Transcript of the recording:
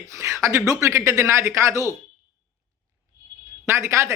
అది డూప్లికేట్, అది నాది కాదు, నాది కాదు.